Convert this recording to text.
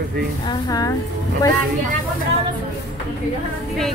Sí. Ajá. Pues sí.